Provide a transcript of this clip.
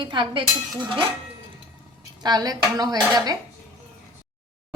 থাকবে, একটু ফুটবে, তাহলে ঘন হয়ে যাবে।